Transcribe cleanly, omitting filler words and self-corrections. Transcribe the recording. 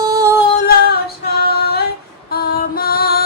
আশায় আমার।